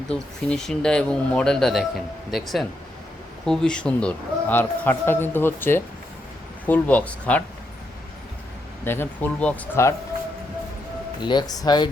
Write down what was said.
কিন্তু ফিনিশিংটা এবং মডেলটা দেখেন, দেখছেন খুবই সুন্দর। আর খাটটা কিন্তু হচ্ছে ফুল বক্স খাট, দেখেন ফুল বক্স খাট, লেগ সাইড।